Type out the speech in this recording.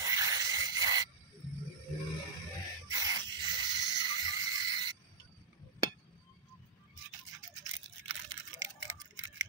(no speech)